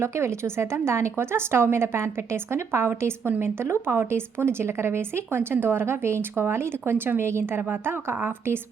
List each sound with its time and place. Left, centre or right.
0.0 s a woman's voice: right